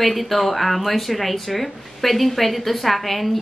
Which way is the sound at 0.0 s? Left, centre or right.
Centre.